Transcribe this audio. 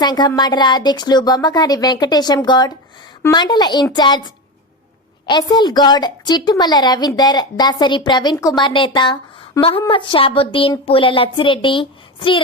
సంఘం మండల అధ్యక్షులు బొమ్మగాని వెంకటేశం గౌడ్, మండల ఇన్ఛార్జ్ ఎస్ఎల్ గౌడ్, చిట్టుమల్ల రవీందర్, దాసరి ప్రవీణ్ కుమార్ నేత, మహమ్మద్ షాబుద్దీన్, పూల లచ్చిరెడ్డి, శ్రీ.